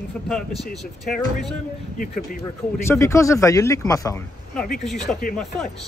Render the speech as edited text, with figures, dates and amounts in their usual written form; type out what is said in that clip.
For purposes of terrorism, you could be recording. So because of that, you lick my phone? No, because you stuck it in my face.